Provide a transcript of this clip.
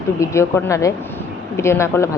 একটু ভিডিও কর না রে, ভিডিও না করলে ভালো।